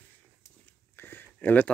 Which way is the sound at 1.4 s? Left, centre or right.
Left.